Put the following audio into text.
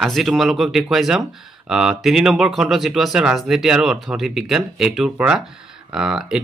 আজি তোমালোকক দেখুৱাই যাম 3 নম্বৰ খণ্ড যিটো আছে ৰাজনীতি আৰু অৰ্থনৈতিক বিজ্ঞান, এইটোৰ পৰা।